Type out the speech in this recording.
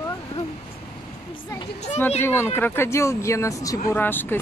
Смотри, вон крокодил Гена с Чебурашкой.